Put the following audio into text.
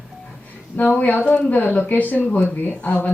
ನಾವು ಯಾವುದೋ ಒಂದು ಲೊಕೇಶನ್ಗೆ ಹೋದ್ವಿ. ಆ.